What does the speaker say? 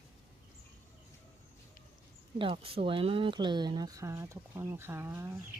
ดอกสวยมากเลยนะคะ ทุกคนคะ